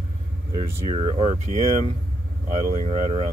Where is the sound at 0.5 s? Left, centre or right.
Right.